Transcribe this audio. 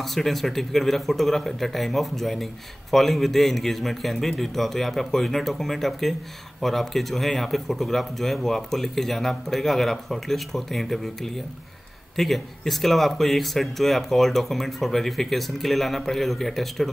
Marksheet and certificate with a photograph at the time of joining following with the engagement can be withdraw. तो यहाँ पे आपको original document आपके और आपके जो है यहाँ पे फोटोग्राफ जो है वो आपको लेके जाना पड़ेगा अगर आप शॉर्टलिस्ट होते हैं इंटरव्यू के लिए, ठीक है। इसके अलावा आपको एक सेट जो है आपका all document for verification के लिए लाना पड़ेगा जो कि अटेस्टेड।